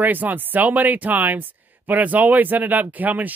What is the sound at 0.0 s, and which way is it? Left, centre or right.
Speech, right.